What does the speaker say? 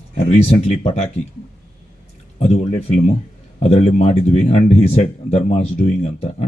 And recently ಪಟಾಕಿ, ಅದು ಒಳ್ಳೆ ಫಿಲ್ಮು, ಅದರಲ್ಲಿ ಮಾಡಿದ್ವಿ. And he said Dharma is doing ಅಂತ.